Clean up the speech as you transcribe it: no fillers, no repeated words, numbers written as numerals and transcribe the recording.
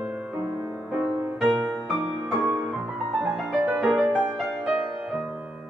(no speech)